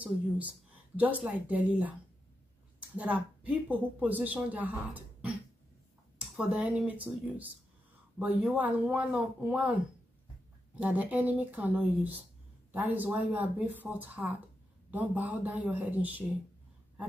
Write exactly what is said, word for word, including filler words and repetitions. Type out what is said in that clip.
To use, just like Delilah. There are people who position their heart for the enemy to use, but you are one of one that the enemy cannot use. That is why you are being fought hard. Don't bow down your head in shame. I